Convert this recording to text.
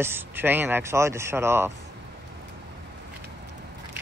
This train XR just shut off.